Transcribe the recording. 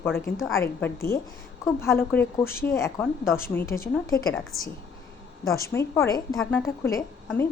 পরে কিন্তু আরেকবার দিয়ে খুব ভালো করে কষিয়ে এখন 10 মিনিটের জন্য ঢেকে রাখছি। 10 মিনিট পরে ঢাকনাটা খুলে আমি